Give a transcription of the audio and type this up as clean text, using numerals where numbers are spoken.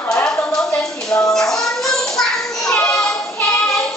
我要动动身体喽。